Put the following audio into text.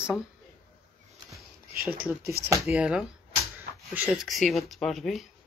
شرات له الدفتر ديالها وشرات كسيبه باربي.